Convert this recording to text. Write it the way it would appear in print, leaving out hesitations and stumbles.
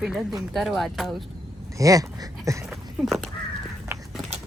ધૂમતાર વાંચા. હે.